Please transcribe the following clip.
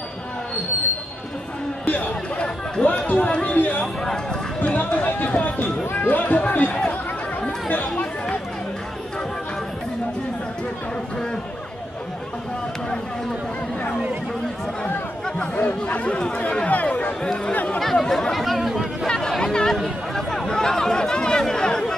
Watu wa media tunaanza kipaki. Watu wa media.